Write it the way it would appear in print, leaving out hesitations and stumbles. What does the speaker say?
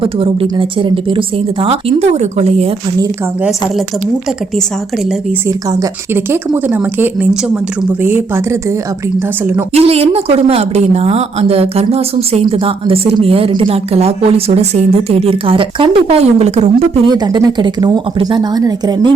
ஆபத்து வரும் அப்படின்னு நினைச்சு ரெண்டு பேரும் சேர்ந்து தான் இந்த ஒரு கொலையை பண்ணியிருக்காங்க. சடலத்தை மூட்டை கட்டி சாக்கடையில வீசியிருக்காங்க. இதை கேட்கும் போது நமக்கே நெஞ்சம் வந்து ரொம்பவே பதறுது அப்படின்னு தான் சொல்லணும். இதுல என்ன கொடுமை அப்படின்னா, அந்த கருணாசும் சேர்ந்துதான் அந்த சிறுமியை 2 நாட்களா போலீஸோட சேர்ந்து தேடி இருக்காரு. கண்டிப்பா இவங்களுக்கு ரொம்ப பெரிய தண்டனை கிடைக்கணும் அப்படின்னு தான் நான் நினைக்கிறேன்.